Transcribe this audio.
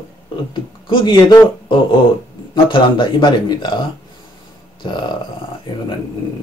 거기에도 나타난다 이 말입니다. 자, 이거는.